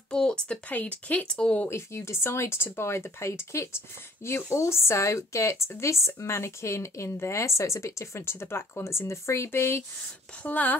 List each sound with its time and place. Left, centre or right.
0.1 s speech: centre
0.7 s speech: left
1.7 s speech: left
10.4 s speech: left